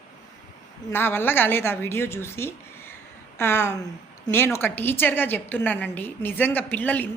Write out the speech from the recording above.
నా వల్ల కాలేదు ఆ వీడియో చూసి. నేను ఒక టీచర్గా చెప్తున్నానండి, నిజంగా పిల్లలు.